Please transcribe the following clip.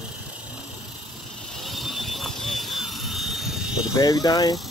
But the baby dying?